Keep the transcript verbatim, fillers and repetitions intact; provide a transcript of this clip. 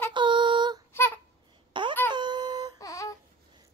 Oh. Uh-oh.